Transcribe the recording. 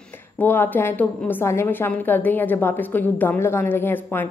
वो आप चाहें तो मसाले में शामिल कर दें, या जब आप इसको यूँ दम लगाने लगे इस पॉइंट।